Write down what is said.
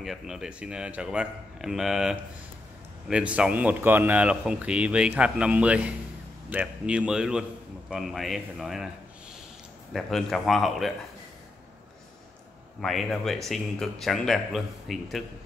Nhật để xin chào các bác. Em lên sóng một con lọc không khí VXH50 đẹp như mới luôn. Một con máy phải nói là đẹp hơn cả hoa hậu đấy ạ. Máy đã vệ sinh cực trắng đẹp luôn, hình thức.